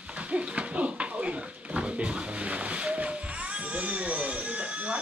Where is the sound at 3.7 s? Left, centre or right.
Right.